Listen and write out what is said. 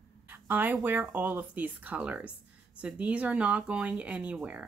I wear all of these colors, so these are not going anywhere.